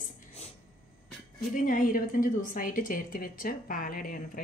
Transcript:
ഇത് ഞാൻ 25 ദിവസമായിട്ട് ചേർത്ത് വെച്ച പാലടയാണ്.